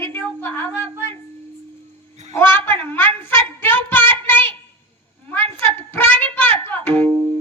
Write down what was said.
देव पाहावा आपण. ओ, आपण माणसात देव पाहत नाही, माणसात प्राणी पाहतो.